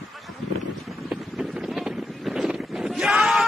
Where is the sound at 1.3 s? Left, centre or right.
Centre.